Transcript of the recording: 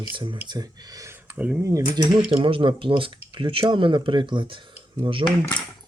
Це алюміній. Відігнути можна ключами, наприклад, ножом.